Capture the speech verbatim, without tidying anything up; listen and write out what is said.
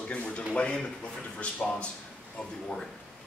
Again, we're delaying the proliferative response of the organ.